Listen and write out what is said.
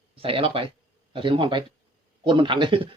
ใส่แอร์ล็อกไป เทน้ำร้อนไป ก้นมันถังเลย